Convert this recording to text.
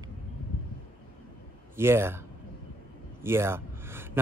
Yeah. Yeah.